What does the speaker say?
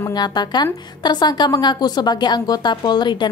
Mengatakan tersangka mengaku sebagai anggota Polri dan